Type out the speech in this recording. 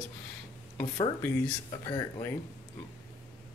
The Furbies, apparently,